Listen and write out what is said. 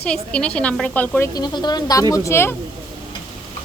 স্ক্রিনে সে নাম্বারে কল করে কিনে ফেলতে পারেন। দাম হচ্ছে।